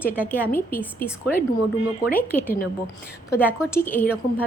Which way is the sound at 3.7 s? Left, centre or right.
Centre.